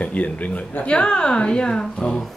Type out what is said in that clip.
Can eat and drink, right? Yeah.